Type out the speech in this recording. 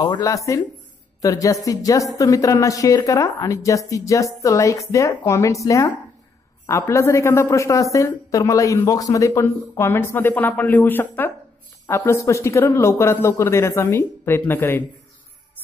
आवडला असेल तर जास्तीत जास्त मित्रांना शेअर करा आणि जास्तीत जास्त लाईक्स द्या, कॉमेंट्स लिहा. आपला जर एखादा प्रश्न असेल तर मला इनबॉक्समध्ये पण, कॉमेंट्समध्ये पण आपण लिहू शकता. आपलं स्पष्टीकरण लवकरात लवकर देण्याचा मी प्रयत्न करेन.